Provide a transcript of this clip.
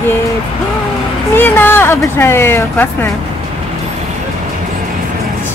Мина, обожаю ее, классная.